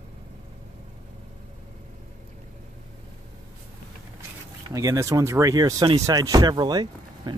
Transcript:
Again, this one's right here, Sunnyside Chevrolet.